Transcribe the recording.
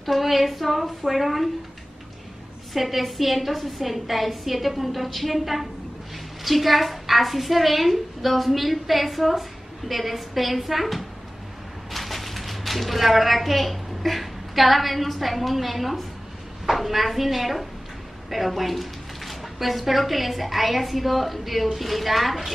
Todo eso fueron 767.80. Chicas, así se ven 2,000 pesos de despensa. Y pues la verdad que cada vez nos traemos menos, con más dinero. Pero bueno, pues espero que les haya sido de utilidad.